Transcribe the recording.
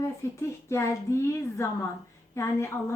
Fetih geldiği zaman, yani Allah.